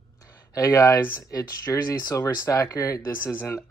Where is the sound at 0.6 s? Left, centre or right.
Left.